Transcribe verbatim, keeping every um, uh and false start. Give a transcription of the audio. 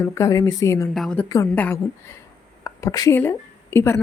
നമുക്ക് അവരെ മിസ്സ് ചെയ്യുന്നുണ്ടാവും, അതൊക്കെ ഉണ്ടാകും. പക്ഷേ ഈ പറഞ്ഞ.